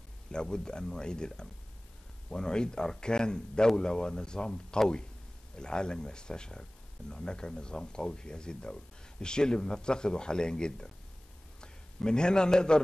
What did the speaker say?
لابد أن نعيد الأمن ونعيد أركان دولة ونظام قوي. العالم يستشعر أن هناك نظام قوي في هذه الدولة، الشيء اللي بنفتقده حاليا جدا. من هنا نقدر.